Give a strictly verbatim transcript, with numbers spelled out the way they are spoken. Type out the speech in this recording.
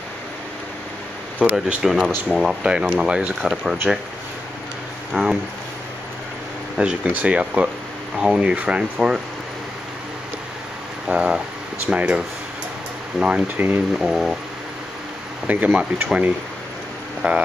Thought I'd just do another small update on the laser cutter project. Um, as you can see, I've got a whole new frame for it. Uh, it's made of nineteen or I think it might be twenty uh,